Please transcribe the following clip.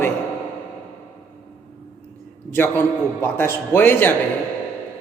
যখন ও বাতাস বয়ে যাবে।